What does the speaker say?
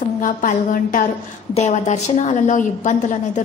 పాల్గొంటారు. దేవ దర్శనాలలో ఇబ్బందులను